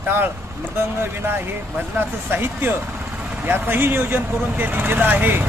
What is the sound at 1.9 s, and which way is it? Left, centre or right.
Speech, right.